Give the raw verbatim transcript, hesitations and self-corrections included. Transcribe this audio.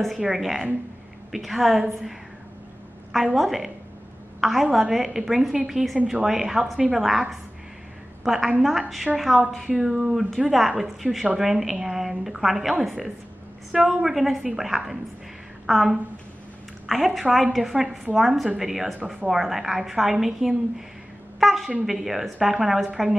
Here again because I love it. I love it. It brings me peace and joy. It helps me relax, but I'm not sure how to do that with two children and chronic illnesses. So we're gonna see what happens. Um, I have tried different forms of videos before. Like I've tried making fashion videos back when I was pregnant.